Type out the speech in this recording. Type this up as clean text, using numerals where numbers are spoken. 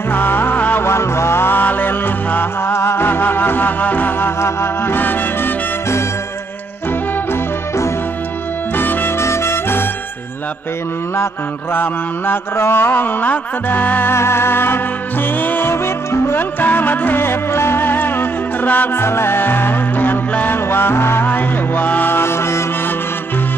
หาวันวาเลนไทน์ ศิลปินนักรำนักร้องนักแสดง ชีวิตเหมือนกามเทพแปลงรักแสลงเปลี่ยนแปลงไว้ วัน